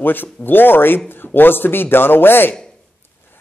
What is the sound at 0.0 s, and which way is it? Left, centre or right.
Speech, left.